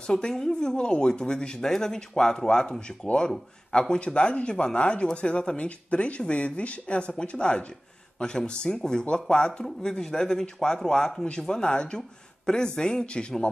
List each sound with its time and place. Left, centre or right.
0.0 s speech: centre